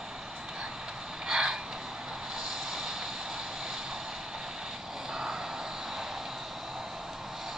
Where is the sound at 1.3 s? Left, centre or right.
Right.